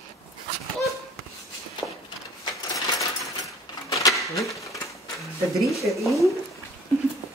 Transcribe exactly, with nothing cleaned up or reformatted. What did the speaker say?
Drie, één.